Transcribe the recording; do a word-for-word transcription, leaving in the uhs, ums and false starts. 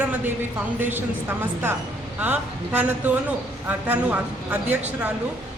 Ramadevi foundation సంస్థ ఆ, తనతోను ఆ, తను అ- అధ్యక్షురాలు.